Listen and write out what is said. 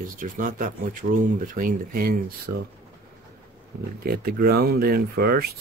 There's not that much room between the pins, so we'll get the ground in first.